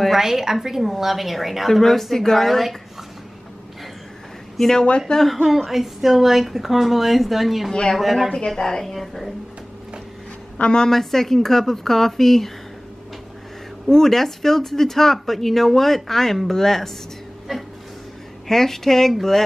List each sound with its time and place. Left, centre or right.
0.2 s a woman's voice: centre
4.6 s speech: centre
4.8 s speech: left
5.1 s a woman's voice: centre
7.7 s speech: centre
8.0 s a woman's voice: centre
8.5 s a woman's voice: centre
10.6 s speech: centre
13.8 s a woman's voice: centre